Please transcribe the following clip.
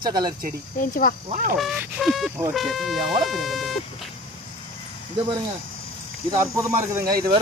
பச்சை கலர் செடி. ஏஞ்சி வா. வாவ். ஓகே, எவ்வளவு பெரிய கண்டுபிடிப்பு. இங்க பாருங்க, இது அற்புதமா இருக்குதுங்க. இது.